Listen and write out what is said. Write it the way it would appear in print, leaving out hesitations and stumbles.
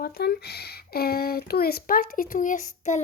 Tam. Tu jest pad i tu jest telefon.